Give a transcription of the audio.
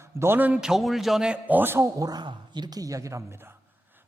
너는 겨울 전에 어서 오라, 이렇게 이야기를 합니다.